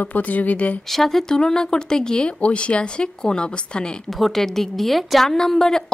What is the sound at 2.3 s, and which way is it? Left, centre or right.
Speech, left.